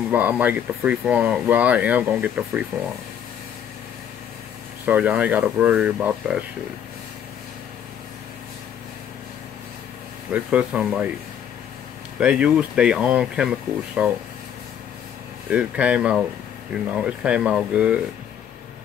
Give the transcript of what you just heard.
I might get the Freeform. Well, I am gonna get the Freeform. So y'all ain't gotta worry about that shit. They put some, like, they used their own chemicals, so it came out, you know, it came out good.